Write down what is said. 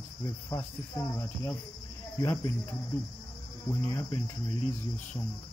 The first thing that you happen to do when you happen to release your song.